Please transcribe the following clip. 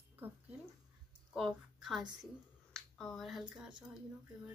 कफ कह रही हूँ, कॉफ, खांसी और हल्का सा फीवर।